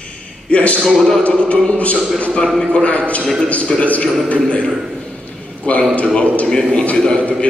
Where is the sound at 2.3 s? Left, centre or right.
Left.